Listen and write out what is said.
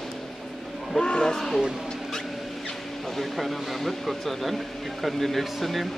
Mit Glasboden. Da will keiner mehr mit, Gott sei Dank. Die können die nächste nehmen.